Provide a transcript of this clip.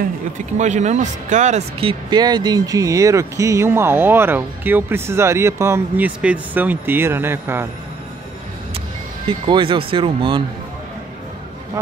Eu fico imaginando os caras que perdem dinheiro aqui em uma hora, o que eu precisaria para minha expedição inteira, né, cara? Que coisa é o ser humano.